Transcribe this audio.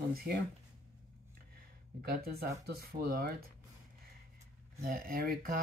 One's here. We got the Zapdos full art, the Erika.